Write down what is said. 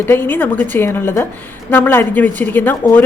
ഇനി നമുക്ക് ചെയ്യാനുള്ളത് നമ്മൾ അരിഞ്ഞു വെച്ചിരിക്കുന്ന ഓരോ